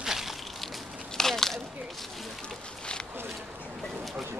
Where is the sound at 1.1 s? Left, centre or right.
Centre.